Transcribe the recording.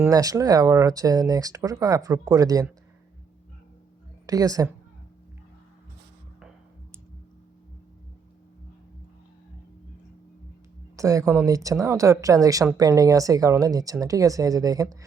আসলে আবার হচ্ছে নেক্সট করে অ্যাপ্রুভ করে দিন, ঠিক আছে। তো এখনও নিচ্ছে না, তো ট্রানজ্যাকশন পেন্ডিং আছে এই কারণে নিচ্ছে না, ঠিক আছে। এই যে দেখেন।